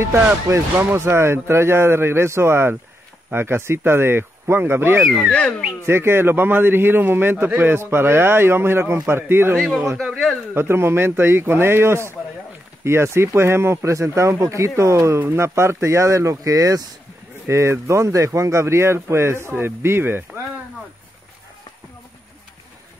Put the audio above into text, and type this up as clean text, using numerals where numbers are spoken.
Ahorita pues vamos a entrar ya de regreso a casita de Juan Gabriel. Así que los vamos a dirigir un momento pues para allá y vamos a ir a compartir otro momento ahí con ellos. Y así pues hemos presentado un poquito una parte ya de lo que es donde Juan Gabriel pues vive.